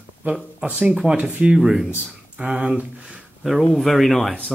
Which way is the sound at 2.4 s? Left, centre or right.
Right.